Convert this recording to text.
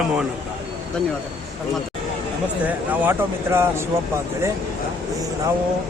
ಮೋಹನ್ ಅಂತ. ಧನ್ಯವಾದಗಳು ಸರ್. ನಮಸ್ತೆ, ನಾವು ಆಟೋ ಮಿತ್ರ ಶಿವಪ್ಪ ಅಂತೇಳಿ. ನಾವು.